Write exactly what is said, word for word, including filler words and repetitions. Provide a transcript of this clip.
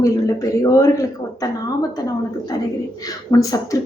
உள்ள பெரியோர்களுக்கு ஒத்த நாமத்தை நான் உனக்கு தருகிறேன். உன் சத்துரு.